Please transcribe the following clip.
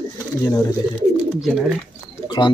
ये नर है, देखिए। ये नर है। खड़ा।